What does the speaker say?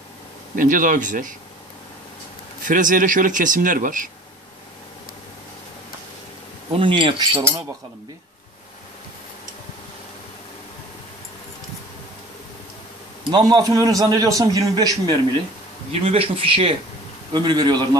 Bence daha güzel. Frezeyle şöyle kesimler var. Onu niye yapmışlar ona bakalım bir. Namlu atım ömrü zannediyorsam 25.000 mermili. 25.000 fişeğe ömür veriyorlar.